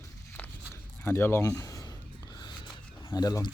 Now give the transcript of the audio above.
เดี๋ยวลอง